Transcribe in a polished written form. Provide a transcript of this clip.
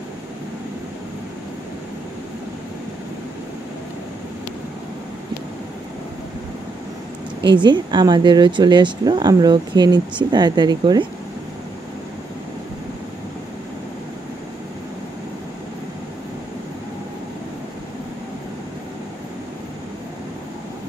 এই যে আমাদেরও চলে আসলো, আমরাও খেয়ে নিচ্ছি তাড়াতাড়ি করে।